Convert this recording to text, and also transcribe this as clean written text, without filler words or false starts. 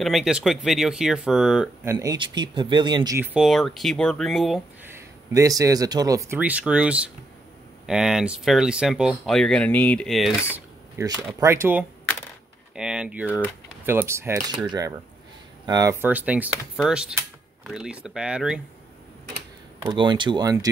Gonna make this quick video here for an HP Pavilion G4 keyboard removal. This is a total of 3 screws and it's fairly simple. All you're gonna need is a pry tool and your Phillips head screwdriver. First things first, release the battery. We're going to undo